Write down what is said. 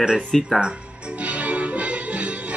Teresita.